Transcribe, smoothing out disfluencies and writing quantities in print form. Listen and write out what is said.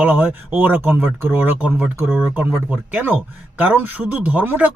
বলা হয় ওরা কনভার্ট করে, ওরা কনভার্ট করে, ওরা কনভার্ট করে। কেন? কারণ শুধু ধর্মটা।